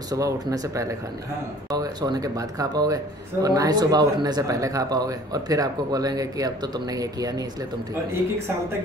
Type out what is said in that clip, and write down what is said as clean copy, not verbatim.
सुबह उठने से पहले खानी पाओगे, सोने के बाद खा पाओगे, और ना ही सुबह उठने से पहले खा पाओगे, और फिर आपको बोलेंगे कि अब तो तुमने ये किया नहीं इसलिए तुम ठीक। और एक एक साल तक।